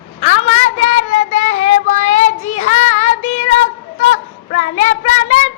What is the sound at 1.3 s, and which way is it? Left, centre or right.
Child singing, centre.